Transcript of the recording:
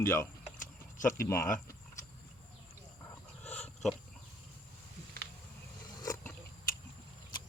เดียว สดกินหมา สด